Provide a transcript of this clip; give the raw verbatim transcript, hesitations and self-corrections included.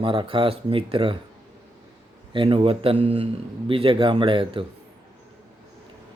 મારા ખાસ મિત્ર, એનું વતન બીજે ગામડે હતું.